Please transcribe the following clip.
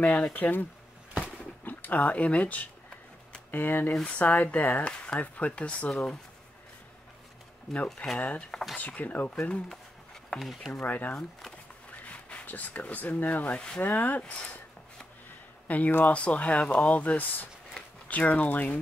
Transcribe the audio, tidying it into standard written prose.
Mannikin image, and inside that I've put this little notepad that you can open and you can write on. Just goes in there like that. And you also have all this journaling.